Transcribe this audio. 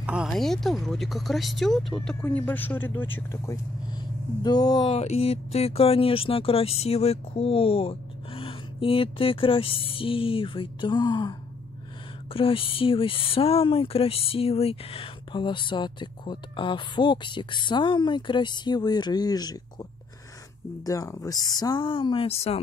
А это вроде как растет. Вот такой небольшой рядочек такой. Да, и ты, конечно, красивый кот. И ты красивый, да. Красивый, самый красивый полосатый кот. А Фоксик самый красивый рыжий кот. Да, вы самые-самые.